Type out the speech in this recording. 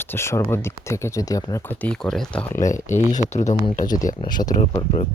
সর্বদিক থেকে যদি আপনার ক্ষতি করে, তাহলে এই শত্রু দমনটা যদি আপনার শত্রুর উপর প্রয়োগ।